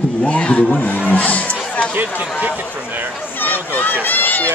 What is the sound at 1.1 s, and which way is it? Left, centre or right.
Music, left.